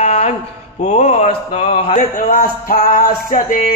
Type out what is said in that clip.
पोस्तो हरित्वास्थास्यते।